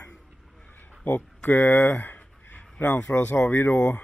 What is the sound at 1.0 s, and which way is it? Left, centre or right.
Speech, left.